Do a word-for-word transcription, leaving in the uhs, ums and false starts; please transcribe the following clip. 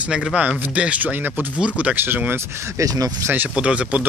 Nagrywałem w deszczu, ani na podwórku, tak szczerze mówiąc. Wiecie, no w sensie po drodze pod